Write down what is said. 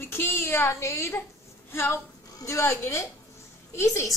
The key I need. How do I get it? Easy.